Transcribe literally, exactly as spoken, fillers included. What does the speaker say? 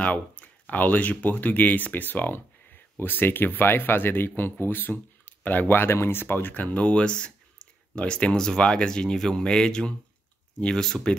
Aulas de português, pessoal. Você que vai fazer aí concurso para a Guarda Municipal de Canoas, nós temos vagas de nível médio, nível superior.